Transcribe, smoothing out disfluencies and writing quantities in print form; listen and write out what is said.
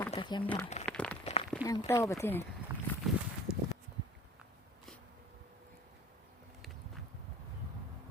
ตะเคียมได้ ยังต่อบัดทีนี้